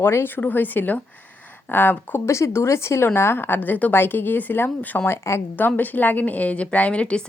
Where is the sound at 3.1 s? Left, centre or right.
Left.